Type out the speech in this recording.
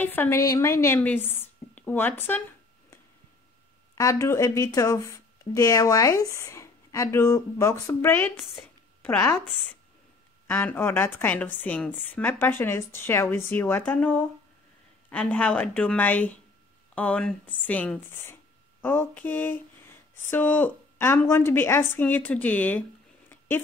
Hi family, my name is Watson. I do a bit of DIYs. I do box braids, plaits, and all that kind of things. My passion is to share with you what I know and how I do my own things. Okay, so I'm going to be asking you today if